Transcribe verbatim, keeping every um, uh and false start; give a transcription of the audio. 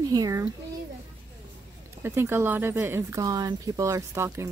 Here. I think a lot of it is gone. People are stocking.